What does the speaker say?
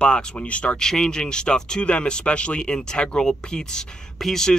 box. When you start changing stuff to them, especially integral pieces.